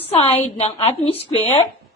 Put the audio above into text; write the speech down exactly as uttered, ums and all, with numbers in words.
Side ng ating square.